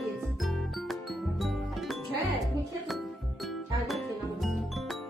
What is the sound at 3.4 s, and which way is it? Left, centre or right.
Music, centre.